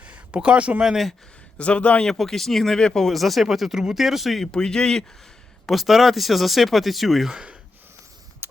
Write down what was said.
Поки що в мене завдання, поки сніг не випав, засипати трубу тирсою і, по ідеї, постаратися засипати цю.